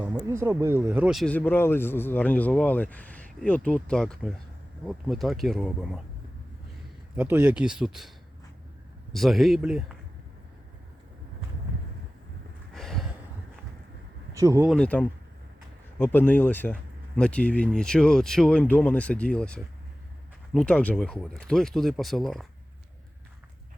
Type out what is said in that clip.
І зробили. Гроші зібрали, зорганізували. І отут так ми. От ми так і робимо. А то якісь тут загиблі. Чого вони там опинилися на тій війні? Чого їм вдома не сиділося? Ну так же виходить. Хто їх туди посилав?